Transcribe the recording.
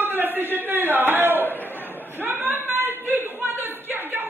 De la CGT, là, hein, oh. Je me mêle du droit de ce qui regarde.